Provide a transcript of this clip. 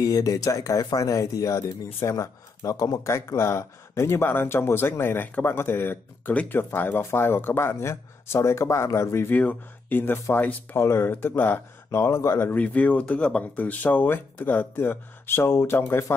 Thì để chạy cái file này thì để mình xem nào. Nó có một cách là nếu như bạn đang trong project này này, các bạn có thể click chuột phải vào file của các bạn nhé. Sau đây các bạn là review in the file explorer, tức là nó là gọi là review, tức là bằng từ show ấy, tức là show trong cái file.